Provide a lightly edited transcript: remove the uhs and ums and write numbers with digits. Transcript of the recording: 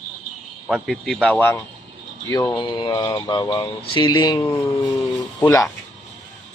150 bawang. Yung bawang siling pula.